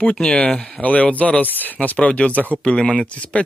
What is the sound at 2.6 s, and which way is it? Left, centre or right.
Speech, left.